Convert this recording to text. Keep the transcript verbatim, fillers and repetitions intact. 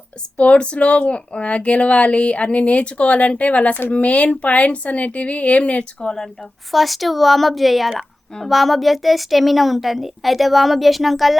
స్పోర్ట్స్లో గెలవాలి, అన్ని నేర్చుకోవాలంటే వాళ్ళు అసలు మెయిన్ పాయింట్స్ అనేటివి ఏం నేర్చుకోవాలంటావు? First warm up చేయాలి. వార్మప్ చేస్తే స్టెమినా ఉంటుంది. అయితే వార్మప్ చేసినాకల్లా.